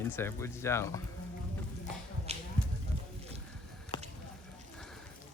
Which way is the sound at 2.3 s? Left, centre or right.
Centre.